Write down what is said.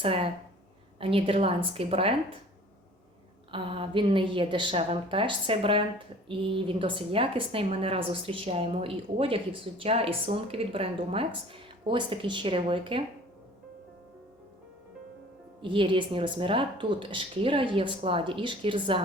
Це нідерландський бренд. Він не є дешевим теж, цей бренд, і він досить якісний. Ми не раз зустрічаємо і одяг, і взуття, і сумки від бренду Mexx. Ось такі черевики. Є різні розміри. Тут шкіра є в складі і шкірзам.